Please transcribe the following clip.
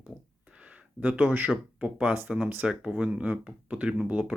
Для того, щоб попасти на МСЕК, потрібно було.